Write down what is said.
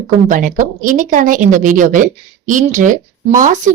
வணக்கம். இன்னைக்கான இந்த வீடியோவில் இன்று மாசி